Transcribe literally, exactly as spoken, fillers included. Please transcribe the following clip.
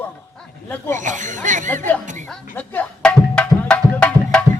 நக்குவாங்க, நக்கு நக்கு.